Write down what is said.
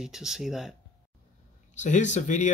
To see that. So here's the video.